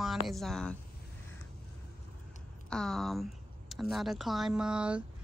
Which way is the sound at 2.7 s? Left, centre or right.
Centre.